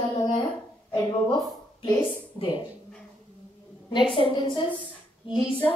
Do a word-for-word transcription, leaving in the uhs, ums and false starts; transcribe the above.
लगाया? Adverb of place there. Next sentence is Lisa.